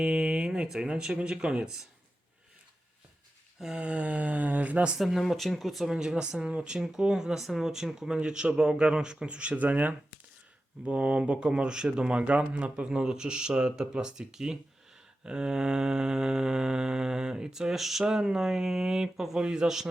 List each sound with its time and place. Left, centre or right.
0.0 s speech: centre
3.8 s speech: right
4.9 s speech: centre
5.9 s speech: centre